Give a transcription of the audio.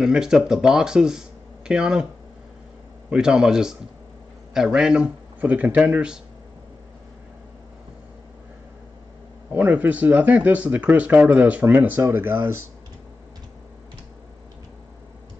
Mixed up the boxes, Keanu? What are you talking about? Just at random for the contenders? I wonder if this is, I think this is the Chris Carter that was from Minnesota, guys.